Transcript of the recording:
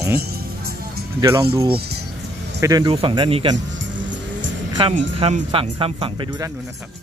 เดี๋ยวลองดู ไปเดินดูฝั่งด้านนี้กัน ข้ามฝั่งไปดูด้านนู้นนะครับ